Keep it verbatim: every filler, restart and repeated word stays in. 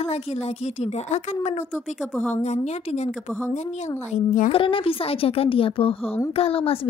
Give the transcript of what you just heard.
Lagi-lagi Dinda akan menutupi kebohongannya dengan kebohongan yang lainnya. Karena bisa aja kan dia bohong kalau Mas.